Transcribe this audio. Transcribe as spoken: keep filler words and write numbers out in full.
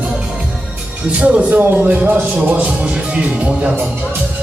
І всього всього вам найкращого у вашому житті, молодята.